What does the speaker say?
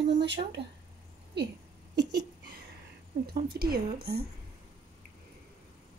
On my shoulder. Yeah. I can't video up there.